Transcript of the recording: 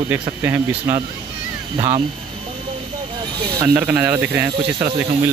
देख सकते हैं विश्वनाथ धाम अंदर का नज़ारा देख रहे हैं, कुछ इस तरह से देखने को मिल।